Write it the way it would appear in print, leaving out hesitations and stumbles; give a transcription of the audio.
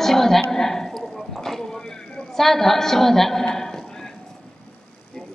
下田。サード下田。